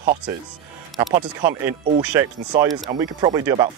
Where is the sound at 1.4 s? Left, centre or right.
Centre.